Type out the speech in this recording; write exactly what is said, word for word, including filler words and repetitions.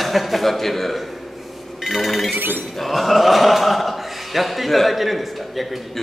手掛ける農園作りみたいな。やっていただけるんですか、逆に。